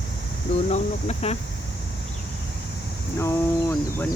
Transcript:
ดูน้องนกนะคะ นอนอยู่บน